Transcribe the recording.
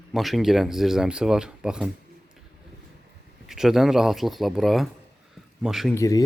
Maşın girən zirzəmisi var. Baxın. Küçədən rahatlıqla bura maşın girir.